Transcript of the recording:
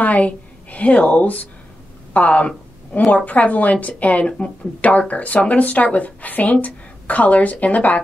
My hills more prevalent and darker. So I'm going to start with faint colors in the back.